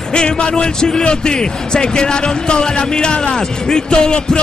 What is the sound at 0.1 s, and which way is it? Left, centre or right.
Speech, left.